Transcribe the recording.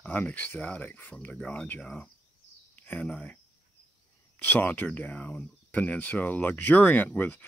I'm ecstatic from the ganja, and I saunter down peninsula, luxuriant with